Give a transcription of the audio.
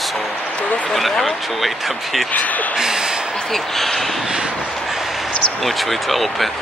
So we're gonna have to wait a bit. Much wait to open.